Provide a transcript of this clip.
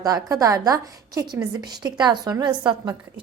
Kadar da kekimizi piştikten sonra ıslatmak.